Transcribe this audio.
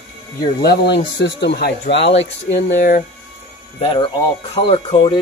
Your leveling system hydraulics in there that are all color-coded.